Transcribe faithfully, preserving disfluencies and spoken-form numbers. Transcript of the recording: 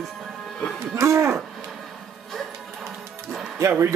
Yeah, where you